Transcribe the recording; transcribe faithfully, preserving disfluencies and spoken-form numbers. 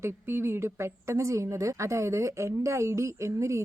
ഇപ്പം ഈ വീഡിയോ പെട്ടെന്ന് ചെയ്യുന്നത്. അതായത് എന്റെ I D എന്ന രീതി.